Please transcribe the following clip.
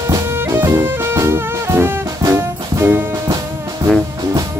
(no speech)